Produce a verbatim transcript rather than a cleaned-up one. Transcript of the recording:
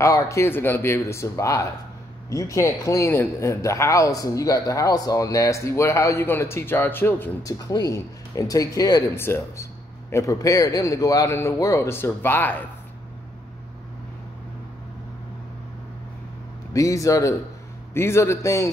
How our kids are gonna be able to survive. You can't clean in, in the house and you got the house all nasty. What? How are you gonna teach our children to clean and take care of themselves and prepare them to go out in the world to survive? These are the, these are the things.